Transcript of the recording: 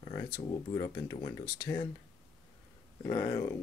Alright, so we'll boot up into Windows 10. And I